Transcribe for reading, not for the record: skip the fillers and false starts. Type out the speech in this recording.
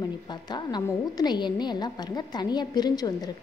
பண்ணி பார்த்தா நம்ம ஊற்றின எண்ணெயெல்லாம் பாருங்கள் தனியாக பிரிஞ்சு வந்திருக்கு.